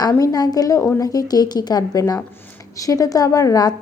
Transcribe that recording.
আমি না গেলে ও নাকি কেকই কাটবে না, সেটা তো আবার রাত।